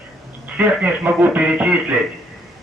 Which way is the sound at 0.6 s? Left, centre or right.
Right.